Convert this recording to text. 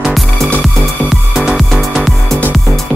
(no speech)